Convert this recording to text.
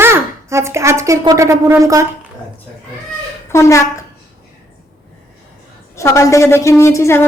আজকের কোটাটা পূরণ কর। ফোন রাখ। সকাল থেকে দেখে নিয়েছিস, এখন।